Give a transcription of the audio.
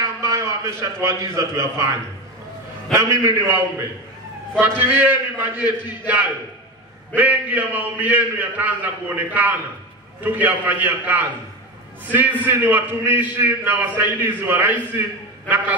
Ambayo ameshatuagiza tuyafanye. Na mimi niwaombe, fuatilieni bajeti ijayo, mengi ya maombi yenu yataanza kuonekana tukiyafanyia kazi. Sisi ni watumishi na wasaidizi wa rais na